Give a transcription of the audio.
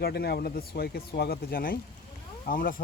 গার্ডেনে আপনাদের সবাইকে স্বাগত জানাই। আমরা।